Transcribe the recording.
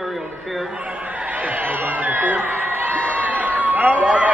On the carry. By number 4.